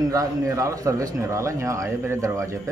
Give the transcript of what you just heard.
निराला service निराला यहाँ आए मेरे दरवाजे पे।